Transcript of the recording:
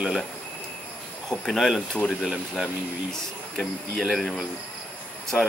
Sellele Hoppin Island tuuridele, mis läheb mingi viis, käib viiel erineval saarel.